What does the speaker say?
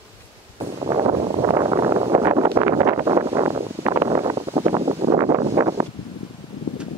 (no speech)